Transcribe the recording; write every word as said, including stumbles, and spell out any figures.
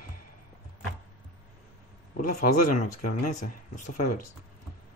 Burada fazla cam yaptık herhalde. Neyse. Mustafa'ya veririz.